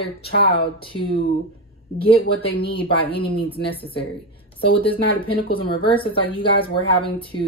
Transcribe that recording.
Their child to get what they need by any means necessary. So with this Knight of Pentacles in reverse, it's like you guys were having to